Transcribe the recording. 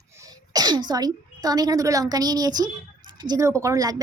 Sorry, তো আমি এখানে দুটো লঙ্কা নিয়ে নিয়েছি, যেগুলো উপকরণ লাগবে।